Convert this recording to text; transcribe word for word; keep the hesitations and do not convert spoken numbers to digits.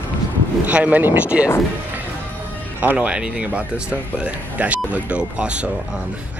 Hi, my name is Jeff. I don't know anything about this stuff, but that shit looked dope. Also, um, I